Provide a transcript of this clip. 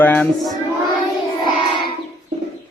Friends.